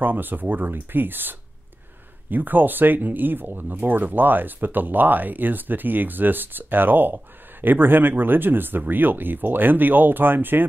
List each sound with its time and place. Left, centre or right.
0.0 s speech: right
2.3 s speech: right